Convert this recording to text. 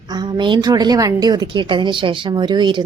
main റോഡിൽ വണ്ടി ഒതുക്കിയിട്ടതിന് ശേഷം ഒരു